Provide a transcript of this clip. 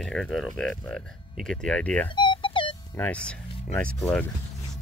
Here a little bit, but you get the idea. Nice, nice plug.